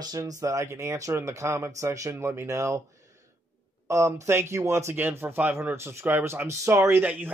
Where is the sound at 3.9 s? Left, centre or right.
Right.